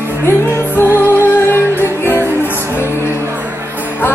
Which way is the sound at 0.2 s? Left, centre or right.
Left.